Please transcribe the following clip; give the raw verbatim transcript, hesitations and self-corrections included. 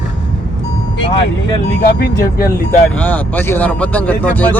હા, retail league આપી ને જે પેલી તારી. હા, પછી તારો પતંગ જ નો.